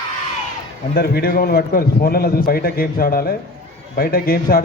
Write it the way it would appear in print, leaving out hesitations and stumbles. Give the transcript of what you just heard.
అందరు వీడియో గేమ్లు పట్టుకొని ఫోన్లలో చూసి బయట గేమ్స్ ఆడాలి. బయట గేమ్స్.